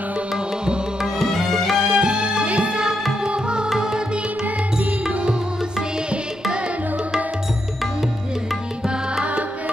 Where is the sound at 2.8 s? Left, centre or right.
Right.